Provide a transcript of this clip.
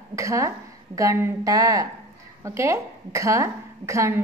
ఘ గంట. ఓకే, ఘ ఘంట.